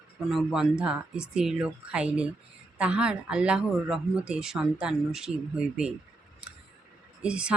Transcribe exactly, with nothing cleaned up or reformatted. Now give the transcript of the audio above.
কোনো বন্ধ্যা স্ত্রীলোক খাইলে তাহার আল্লাহর রহমতে সন্তান নসিব হইবে।